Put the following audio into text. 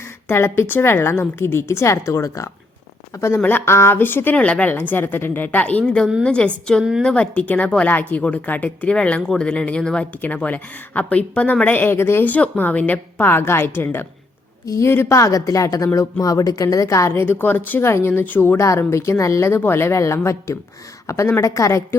തിളപ്പിച്ച വെള്ളം നമുക്ക് ഇതിലേക്ക് ചേർത്ത് കൊടുക്കാം. അപ്പോൾ നമ്മൾ ആവശ്യത്തിനുള്ള വെള്ളം ചേർത്തിട്ടുണ്ട് കേട്ടോ. ഇനി ഇതൊന്ന് ജസ്റ്റ് ഒന്ന് വറ്റിക്കണ പോലെ ആക്കി കൊടുക്കാം കേട്ടോ. ഇത്തിരി വെള്ളം കൂടുതലുണ്ടെങ്കിൽ ഒന്ന് വറ്റിക്കണ പോലെ. അപ്പോൾ ഇപ്പം നമ്മുടെ ഏകദേശം ഉപ്മാവിന്റെ പാകമായിട്ടുണ്ട്. ഈ ഒരു പാകത്തിലാട്ടോ നമ്മൾ ഉപ്മാവ് എടുക്കേണ്ടത്. കാരണം ഇത് കുറച്ച് കഴിഞ്ഞൊന്ന് ചൂടാറുമ്പോഴേക്കും നല്ലതുപോലെ വെള്ളം വറ്റും. അപ്പം നമ്മുടെ കറക്റ്റ്.